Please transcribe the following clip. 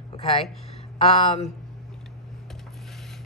Okay.